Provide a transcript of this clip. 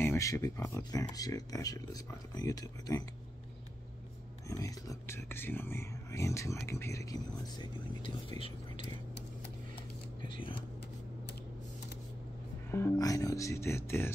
It should be pop up there. Shit, that shit is popped up on YouTube, I think. Let me look too, cause you know me. I get into my computer. Give me 1 second. Let me do a facial print here. Cause you know, I know see that this.